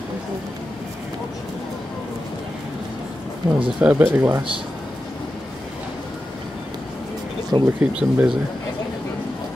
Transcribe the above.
Well, there's a fair bit of glass. Probably keeps them busy.